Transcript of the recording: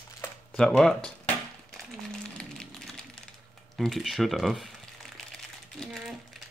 Has that worked? I think it should have. No.